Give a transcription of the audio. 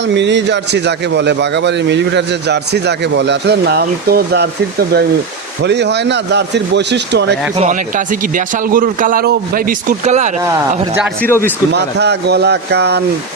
Mini jersey যাকে বলে, বাঘাবাড়ির mini যে জার্সি যাকে বলে, আসলে নাম তো জার্সির তো হলেই হয় না, জার্সির বৈশিষ্ট্য অনেক কিছু আছে। এখন অনেকটা আছে কি দেশাল গরুর কালারও ভাই বিস্কুট কালার, আবার জার্সিরও বিস্কুট কালার। মাথা, গলা, কান।